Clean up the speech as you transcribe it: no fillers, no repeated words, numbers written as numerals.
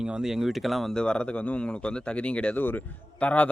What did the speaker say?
நீங்கள் வந்து எங்கள் வீட்டுக்கெல்லாம் வந்து வர்றதுக்கு வந்து உங்களுக்கு வந்து தகுதியும் கிடையாது. ஒரு தராத.